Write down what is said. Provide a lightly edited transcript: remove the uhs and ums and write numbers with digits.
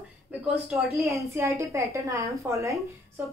because totally NCERT pattern I am following. So